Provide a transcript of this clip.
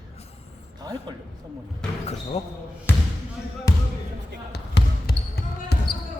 다 할걸요, 선물이. 그래요?